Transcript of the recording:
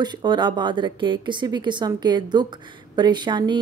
खुश और आबाद रखे, किसी भी किस्म के दुख परेशानी।